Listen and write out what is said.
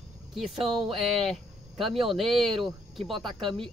Que são caminhoneiro, que bota